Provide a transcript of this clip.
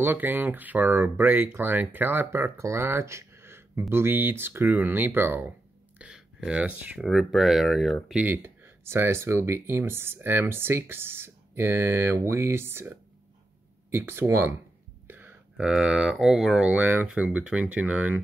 Looking for brake line caliper clutch bleed screw nipple. Yes, repair your kit. Size will be M6 with X1. Overall length will be 29.